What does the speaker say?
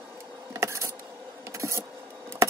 (no speech)